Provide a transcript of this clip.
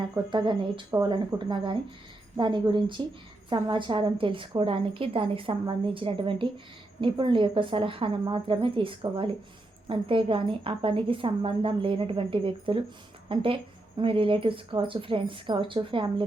కొత్తగా నేర్చుకోవాలనుకుంటున్నా కానీ దాని గురించి సమాచారం తెలుసుకోవడానికి దానికి సంబంధించినటువంటి నిపుణుల యొక్క సలహాను మాత్రమే తీసుకోవాలి. అంతేగాని ఆ పనికి సంబంధం లేనటువంటి వ్యక్తులు, అంటే మీ రిలేటివ్స్ కావచ్చు, ఫ్రెండ్స్ కావచ్చు, ఫ్యామిలీ.